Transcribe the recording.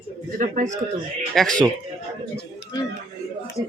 এটা প্রাইস কত? 100।